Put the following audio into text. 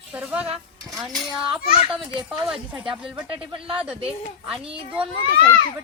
तर बघा, आणि आपण आता म्हणजे पावभाजीसाठी आपल्याला बटाटे पण लागत होते आणि दोन मोठे साईजचे.